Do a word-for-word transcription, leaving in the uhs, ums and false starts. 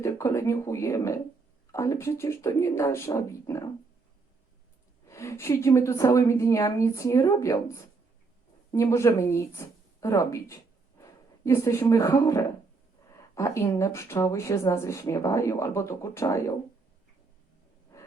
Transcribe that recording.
Tylko leniuchujemy, ale przecież to nie nasza wina. Siedzimy tu całymi dniami, nic nie robiąc. Nie możemy nic robić. Jesteśmy chore, a inne pszczoły się z nas wyśmiewają albo dokuczają.